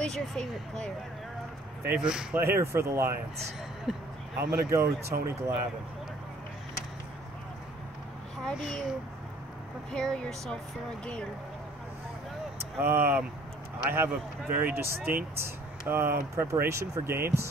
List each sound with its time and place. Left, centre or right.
0.0 s speech: centre
2.0 s speech: centre
2.3 s speech: right
3.9 s speech: centre
4.5 s speech: right
8.5 s a child's voice: centre
9.8 s speech: centre
12.7 s speech: right